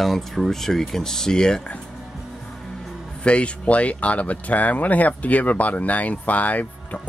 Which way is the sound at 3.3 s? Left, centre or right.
Left.